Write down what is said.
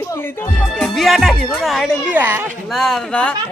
বিয়া নাকি দাদা? এটা বিয়া? না দাদা।